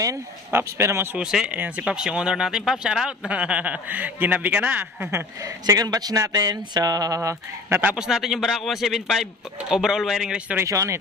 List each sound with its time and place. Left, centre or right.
0.5 s speech: right
1.2 s speech: centre
1.5 s speech: centre
5.1 s speech: right
7.2 s speech: right
7.9 s a man's voice: centre
10.6 s speech: right